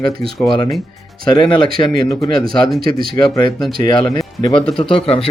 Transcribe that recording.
తీసుకోవాలని, సరైన లక్ష్యాన్ని ఎన్నుకుని అది సాధించే దిశగా ప్రయత్నం చేయాలని, నిబద్ధతతో.